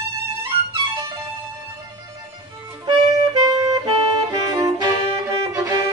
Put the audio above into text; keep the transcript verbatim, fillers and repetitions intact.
(no speech)